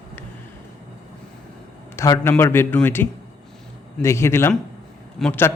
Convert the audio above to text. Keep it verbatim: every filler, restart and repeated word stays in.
Third number bedroom এটি দেখিয়ে দিলাম। মোট চার।